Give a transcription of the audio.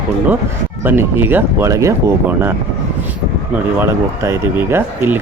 ಕೊಂಡು ಬನ್ನಿ, ಈಗ ಒಳಗೆ ಹೋಗೋಣ. ನೋಡಿ, ಒಳಗೆ ಹೋಗ್ತಾ ಇದ್ದೀವಿ ಈಗ ಇಲ್ಲಿ.